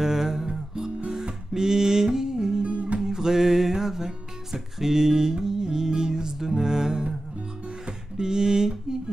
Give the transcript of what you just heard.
Livré avec sa crise de nerfs.